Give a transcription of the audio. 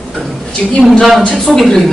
지금 이 문장은 책 속에 들어있는.